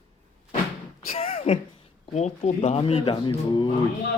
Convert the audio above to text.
কত দামি দামি বই।